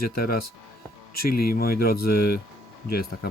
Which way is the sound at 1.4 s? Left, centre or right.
Left.